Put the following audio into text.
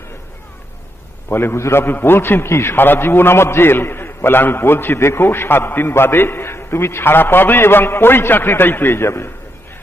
বলে, হুজুর আপনি বলছেন কি সারা জীবন আমার জেল? বলে, আমি বলছি দেখো 7 দিন বাদে তুমি ছাড়া পাবে এবং ওই চাকরিটাই পেয়ে যাবে।